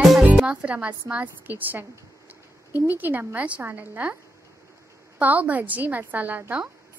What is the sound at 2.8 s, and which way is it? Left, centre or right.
A woman's voice, right.